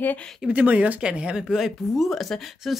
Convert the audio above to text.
Jamen det må I også gerne have, men behøver I bue? Altså, sådan.